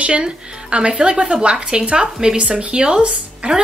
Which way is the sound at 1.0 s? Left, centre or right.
Right.